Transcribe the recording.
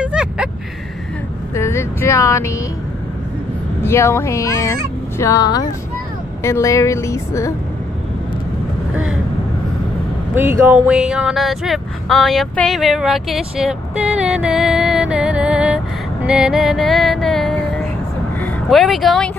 This is Johnny, Johan, Josh, and Larry Lisa. We going on a trip on your favorite rocket ship. Na, na, na, na, na, na, na, na. Where are we going?